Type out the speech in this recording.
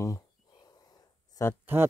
สัทธ